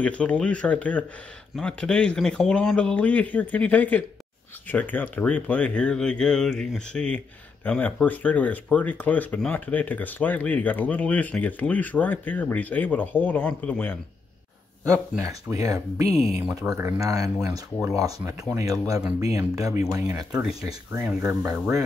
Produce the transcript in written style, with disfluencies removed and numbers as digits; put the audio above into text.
Gets a little loose right there. Not today. He's going to hold on to the lead here. Can he take it? Let's check out the replay. Here they go. As you can see, down that first straightaway, it's pretty close, but not today. Took a slight lead. He got a little loose, and he gets loose right there, but he's able to hold on for the win. Up next, we have Beam with a record of 9 wins, 4 losses in the 2011 BMW, weighing in at 36 grams, driven by Red.